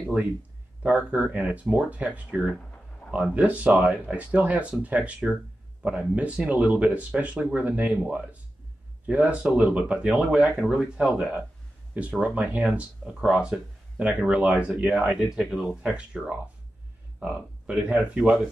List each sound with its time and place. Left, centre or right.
0.8 s speech: centre